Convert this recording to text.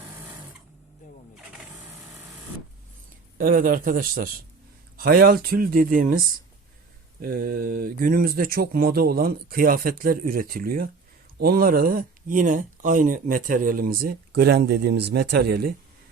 Devam ediyoruz. Evet arkadaşlar. Hayal tül dediğimiz günümüzde çok moda olan kıyafetler üretiliyor. Onlara da yine aynı materyalimizi, gren dediğimiz materyali.